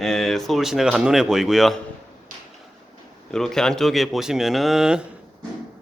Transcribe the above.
서울 시내가 한눈에 보이고요. 이렇게 안쪽에 보시면은.